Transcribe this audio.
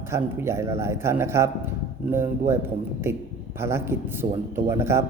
ท่านผู้ใหญ่หลาย ๆ ท่านนะครับ เนื่องด้วยผมติดภารกิจส่วนตัวนะครับ